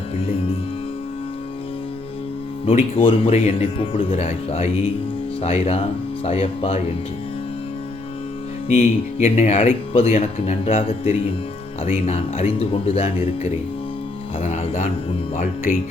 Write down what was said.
பிள்ளை நீ. நொடிக்கு ஒரு முறை என்னை கூப்பிடுகிறாய், சாயி, சாய்ராம், சாயப்பா என்று. நீ என்னை அழைப்பது எனக்கு நன்றாக தெரியும். அதை நான் அறிந்து கொண்டுதான் இருக்கிறேன். அதனால்தான் உன் வாழ்க்கை.